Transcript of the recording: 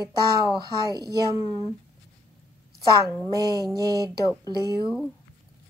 Dauh haih yiem zaangc meih nyei ndopv-liuh?